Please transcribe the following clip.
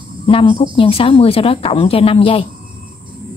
5 phút nhân 60, sau đó cộng cho 5 giây.